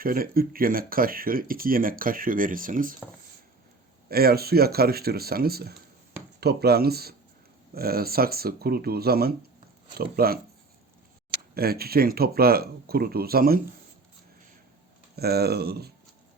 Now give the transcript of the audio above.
Şöyle 3 yemek kaşığı, 2 yemek kaşığı verirsiniz. Eğer suya karıştırırsanız toprağınız saksı kuruduğu zaman, toprağın çiçeğin toprağı kuruduğu zaman.